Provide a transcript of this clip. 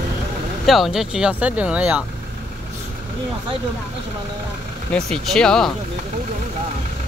Thế ông chỉ cho xét đường rồi ạ. Nó xỉ chia.